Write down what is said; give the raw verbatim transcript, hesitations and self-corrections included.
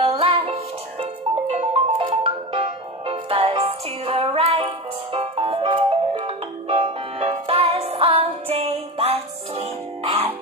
Left. Buzz to the right. Buzz all day, but sleep at